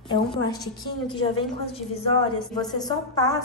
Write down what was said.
É um plastiquinho que já vem com as divisórias. Você só passa.